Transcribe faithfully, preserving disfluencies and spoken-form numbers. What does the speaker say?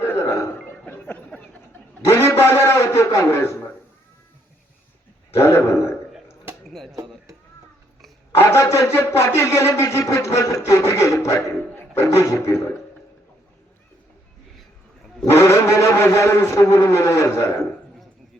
जरा. दिलीप भालेराव होते काँग्रेसमध्ये, झालं बंद. आता त्यांचे पाटील गेले बीजेपीत, ते बी गेले पाटील पण बीजेपी मध्ये. घोडं मेलं बाजारा, विष्णू गुरु मेलं या.